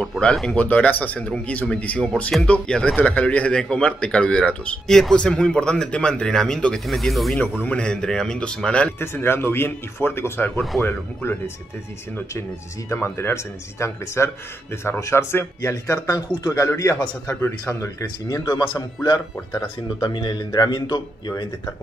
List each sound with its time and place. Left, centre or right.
0.2 s speech: centre
0.6 s speech: centre
7.6 s speech: centre
9.0 s speech: left
12.9 s speech: left
20.0 s speech: left